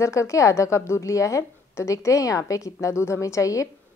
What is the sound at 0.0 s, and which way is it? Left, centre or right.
A woman's voice, left.